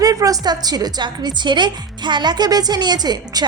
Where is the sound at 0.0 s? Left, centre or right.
Right.